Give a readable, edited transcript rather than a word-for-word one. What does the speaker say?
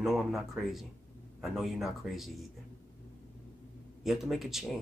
No, I'm not crazy. I know you're not crazy either. You have to make a change.